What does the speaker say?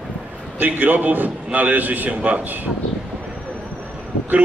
Tych grobów należy się bać.